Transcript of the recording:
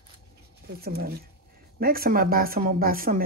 Put some money. Next time I buy some, I'll buy some.